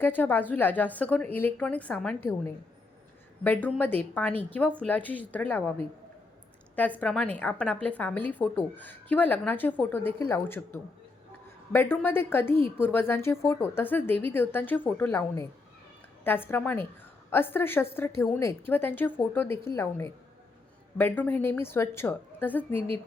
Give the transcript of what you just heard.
बाजूला जास्त करून इलेक्ट्रॉनिक सामान ठेवू नये. बेडरूममध्ये पाणी किंवा फुलाचे चित्र लावावे. त्याचप्रमाणे आपण आपले फॅमिली फोटो किंवा लग्नाचे फोटो देखील लावू शकतो. बेडरूममध्ये कधीही पूर्वजांचे फोटो तसेच देवी देवतांचे फोटो लावू नयेत. त्याचप्रमाणे अस्त्रशस्त्र ठेवू नयेत किंवा त्यांचे फोटो देखील लावू नयेत. बेडरूम हे नेहमी स्वच्छ तसेच नीटनेटके.